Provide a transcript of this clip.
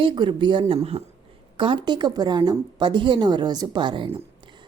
గురుభ్యో నమః. కార్తీక పురాణం 15వ రోజు పారాయణం.